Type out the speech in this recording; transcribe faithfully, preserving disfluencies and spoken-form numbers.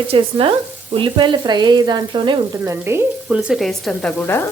చేసిన ఉల్లిపాయలు ఫ్రై అయ్యే దాంట్లోనే ఉంటుందండి పులుసు టేస్ట్ అంతా కూడా.